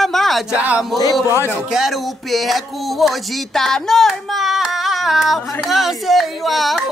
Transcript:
De amor. Nem pode. Não quero o perreco, hoje tá normal. Dancei o